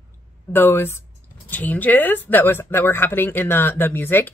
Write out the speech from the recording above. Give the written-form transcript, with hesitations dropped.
Those changes that were happening in the music.